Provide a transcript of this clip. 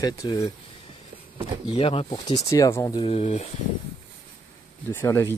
Faite hier, hein, pour tester avant de faire la vidéo.